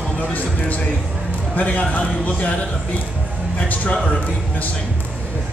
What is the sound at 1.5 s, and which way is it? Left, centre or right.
Speech, left.